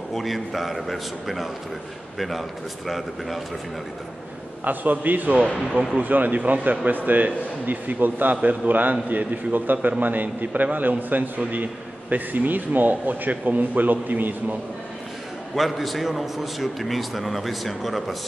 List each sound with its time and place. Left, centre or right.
0.1 s a man's voice: centre
4.6 s a man's voice: right
15.5 s a man's voice: centre